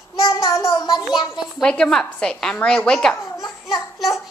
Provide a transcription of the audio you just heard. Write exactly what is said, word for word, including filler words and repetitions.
No, no, no, my Wake him up. Say, Emery, wake up. No, no.